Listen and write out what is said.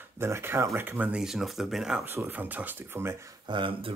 then I can't recommend these enough. They've been absolutely fantastic for me. They're